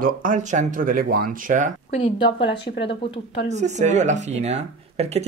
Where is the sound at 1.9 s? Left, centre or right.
Centre.